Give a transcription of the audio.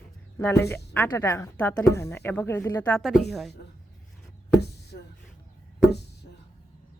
নাহলে যে আটাটা তাড়াতাড়ি হয় না, এবার করে দিলে তাড়াতাড়ি হয়।